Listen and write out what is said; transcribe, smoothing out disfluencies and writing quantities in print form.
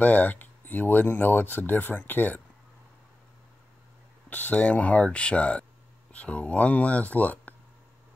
Back, you wouldn't know it's a different kid. Same hard shot. So one last look.